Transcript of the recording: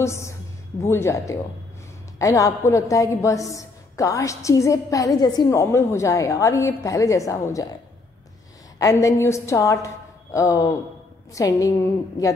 भूल जाते हो एंड आपको लगता है कि बस काश चीज़ें पहले जैसी नॉर्मल हो जाए यार, ये पहले जैसा हो जाए। And then you start sending या।